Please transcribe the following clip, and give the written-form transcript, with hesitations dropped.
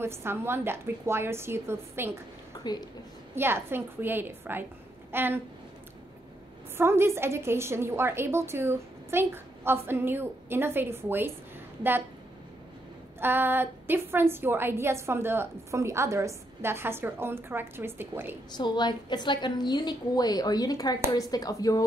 With someone that requires you to think creative. Yeah, think creative, right? And from this education, you are able to think of a new innovative ways that difference your ideas from the others that has your own characteristic way. So like it's like a unique way or unique characteristic of your.